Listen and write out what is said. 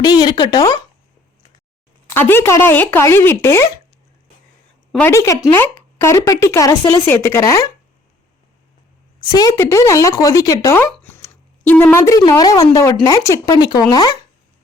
அப்படியே இருக்கட்டும். அதே கடாயை கழுவிட்டு வடிகட்டின கருப்பட்டி கரைசலை சேர்த்துக்கிறேன். சேர்த்துட்டு நல்லா கொதிக்கட்டும். இந்த மாதிரி நுரை வந்த உடனே செக் பண்ணிக்கோங்க.